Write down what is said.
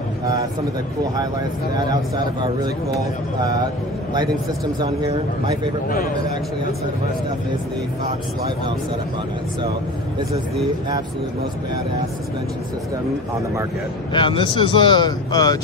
Some of the cool highlights to that outside of our really cool lighting systems on here. My favorite part of it actually outside of our stuff is the Fox live valve setup on it. So this is the absolute most badass suspension system on the market. And this is a